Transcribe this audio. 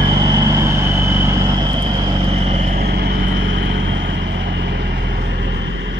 (no speech)